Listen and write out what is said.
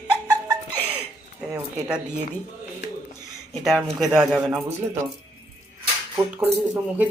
ওকে এটা দিয়ে দিই, এটা আর মুখে দেওয়া যাবে না, বুঝলে তো? ফুট করে যদি তো মুখে।